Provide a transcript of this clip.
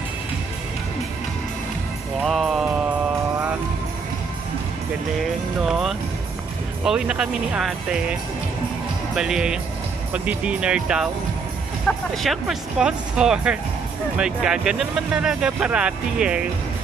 Wow! Galing, no? Uwi na kami ni ate. Bali, magdi-dinner daw. Siyempre, sponsor. My God, ganun naman talaga parati eh.